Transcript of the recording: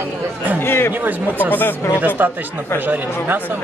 И Они возьмутся с недостаточно прожаренным мясом.